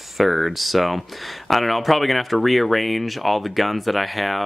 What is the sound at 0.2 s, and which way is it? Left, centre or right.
Speech, centre.